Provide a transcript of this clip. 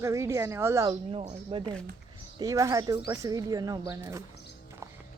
કે વિડીયાને અલાઉડ ન હોય બધાને, તો એવા હાટુ પછી વિડીયો ન બનાવી.